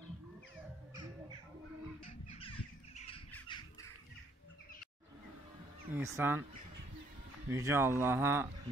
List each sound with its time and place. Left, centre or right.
2.0 s crow: centre
3.3 s bird: centre
5.9 s speech: centre
7.4 s speech: centre